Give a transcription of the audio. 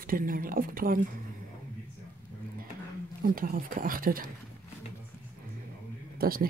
Den Nagel aufgetragen und darauf geachtet, dass nicht.